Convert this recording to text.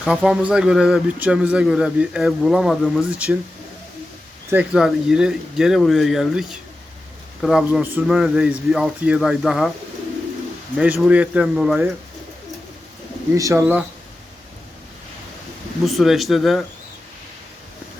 Kafamıza göre ve bütçemize göre bir ev bulamadığımız için tekrar geri buraya geldik. Trabzon Sürmene'deyiz bir 6-7 ay daha. Mecburiyetten dolayı inşallah bu süreçte de.